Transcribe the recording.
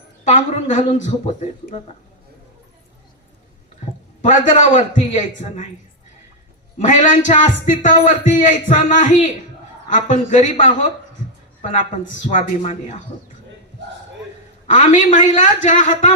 पांघरून घालून झोपवते दादा. पदरावरती यायचं नाही, महिलांच्या अस्तित्वावरती यायचं नाही. आपण गरीब आहोत, पण आपण स्वाभिमानी आहोत. आम्ही महिला ज्या हाता.